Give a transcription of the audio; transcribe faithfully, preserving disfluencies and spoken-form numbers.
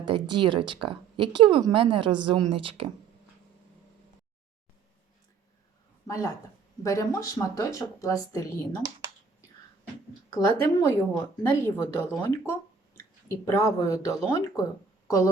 Дірочка. Які ви в мене розумнички. Малята, беремо шматочок пластиліну, кладемо його на ліву долоньку і правою долонькою.